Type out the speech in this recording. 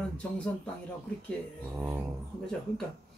정선빵이라고 그렇게 한 거죠. 그러니까.